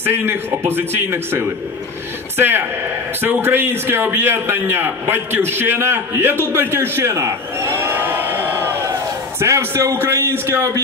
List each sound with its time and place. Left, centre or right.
0.0 s a man's voice: right
6.5 s a sound: right
9.4 s a man's voice: right